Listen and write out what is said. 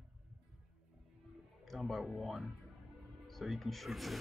Down by 1. So he can shoot this.